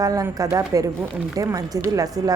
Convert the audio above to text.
కదా, పెరుగు ఉంటే మంచిది. లస్సీలా.